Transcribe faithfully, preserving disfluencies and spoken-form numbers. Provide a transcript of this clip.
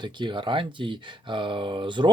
Такі гарантії е, зроблені.